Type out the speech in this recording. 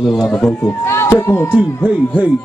Little on the vocal. Check 1, 2, hey, hey.